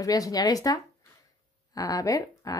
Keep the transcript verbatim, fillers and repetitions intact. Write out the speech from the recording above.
Os voy a enseñar esta. A ver,